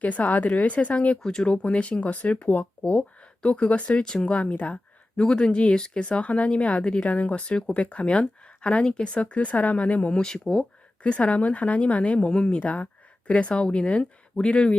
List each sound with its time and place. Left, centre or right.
0.0 s speech: left
1.2 s speech: centre
1.6 s speech: left
3.2 s speech: left
5.1 s speech: left
10.2 s speech: centre
11.0 s speech: left